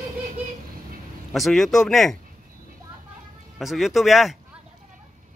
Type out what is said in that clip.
Masuk YouTube nih. Masuk YouTube ya.